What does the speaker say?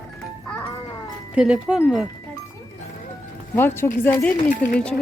Telefon mu? Bak çok güzel değil mi İlknur? Benim çok